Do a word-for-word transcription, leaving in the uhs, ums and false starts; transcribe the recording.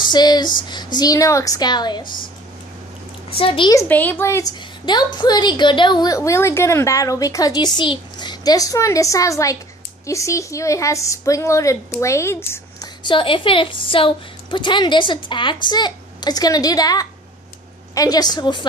This is Xeno Xcalius. So these Beyblades, they're pretty good. They're re- really good in battle because you see, this one, this has like, you see here, it has spring-loaded blades. So if it, so pretend this attacks it, it's gonna do that and just reflect.